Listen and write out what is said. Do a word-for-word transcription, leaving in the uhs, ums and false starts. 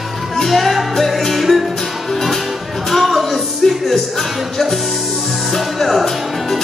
Yeah, baby. All your sickness, I can just suck it up.